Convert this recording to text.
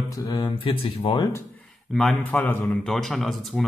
240 Volt. In meinem Fall, also in Deutschland, also